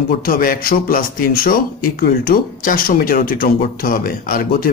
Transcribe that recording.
করতে হবে 100 plus 300 equal to 400 metre অতিক্রম করতে হবে। আর গতি।